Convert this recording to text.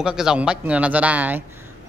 Các cái dòng bách Lazada ấy.